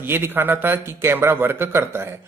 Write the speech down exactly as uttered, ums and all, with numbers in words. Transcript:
ये दिखाना था कि कैमरा वर्क करता है।